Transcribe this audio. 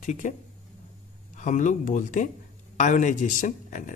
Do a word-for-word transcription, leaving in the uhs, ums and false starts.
ठीक है, हम लोग बोलते हैं आयोनाइजेशन एनर्जी।